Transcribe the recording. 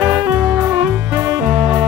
(no speech)